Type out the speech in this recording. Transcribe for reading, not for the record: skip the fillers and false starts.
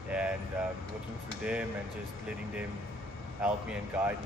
And working through them and just letting them help me and guide.